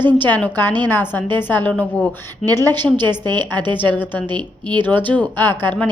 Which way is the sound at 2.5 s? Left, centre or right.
Right.